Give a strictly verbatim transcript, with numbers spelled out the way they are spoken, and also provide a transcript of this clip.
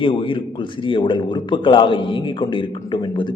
உயிருக்குள் சிறிய உடல் உறுப்புகளாக இயங்கிக் கொண்டு இருக்கின்றோம் என்பது.